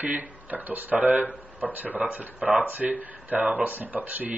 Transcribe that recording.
Takto staré, proč se vracet k práci, která vlastně patří.